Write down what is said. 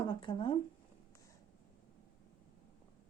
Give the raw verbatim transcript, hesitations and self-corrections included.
Bakalım.